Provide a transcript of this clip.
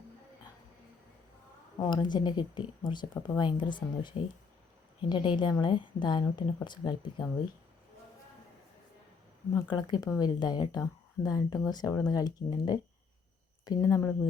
Orange തന്നെ കിട്ടി മുറിച്ചപ്പോൾ. അപ്പോൾ ഭയങ്കര സന്തോഷമായി. അതിന്റെ ഇടയിൽ നമ്മളെ ദാനൂട്ടിനെ കുറച്ച് കളിപ്പിക്കാൻ പോയി. മക്കളൊക്കെ ഇപ്പം വലുതായി കേട്ടോ. ദാനൂട്ടും കുറച്ച് അവിടെ നിന്ന് കളിക്കുന്നുണ്ട്. പിന്നെ നമ്മൾ.